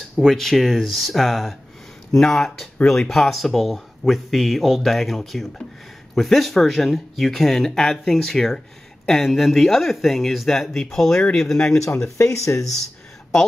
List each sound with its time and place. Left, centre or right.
0.1 s speech: centre
12.2 s speech: left